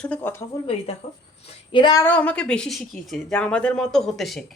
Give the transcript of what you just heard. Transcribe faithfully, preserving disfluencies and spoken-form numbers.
সাথে কথা বলবো। এই দেখো, এরা আরও আমাকে বেশি শিখিয়েছে যে আমাদের মতো হতে শেখ।